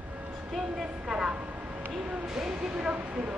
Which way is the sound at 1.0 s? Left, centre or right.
Right.